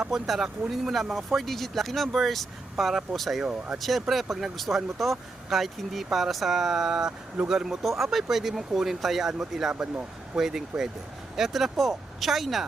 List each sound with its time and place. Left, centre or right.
0.1 s speech: centre
3.4 s speech: centre
3.8 s speech: centre
9.7 s speech: right
10.3 s speech: centre